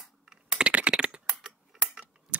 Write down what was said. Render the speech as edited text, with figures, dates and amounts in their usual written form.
(no speech)